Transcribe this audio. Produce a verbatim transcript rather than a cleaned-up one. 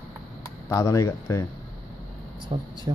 打到那个，对，操，切。